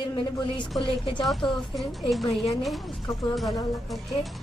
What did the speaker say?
फिर मैंने बोली इसको लेके जाओ, तो फिर एक भैया ने उसका पूरा गला वला करके।